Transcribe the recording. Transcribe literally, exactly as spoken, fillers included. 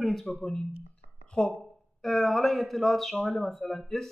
پرینت بکنیم. خب، حالا این اطلاعات شامل مثلا.